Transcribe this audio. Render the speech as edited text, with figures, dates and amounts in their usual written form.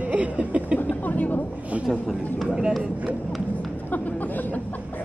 Muchas felicidades. Gracias.